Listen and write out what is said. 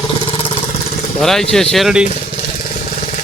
ભરાય છે શેરડી.